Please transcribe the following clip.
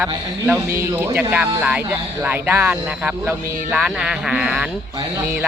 เรามีกิจกรรมหลายหลายด้านนะครับ เรามีร้านอาหาร มี